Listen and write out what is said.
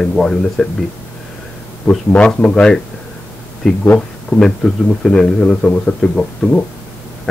lengguåhi-hu na setbe. Pues mås magåhet ti gof kumuentos yu' fino' English gi halom Chamoru sa' ti hu gof tungo'.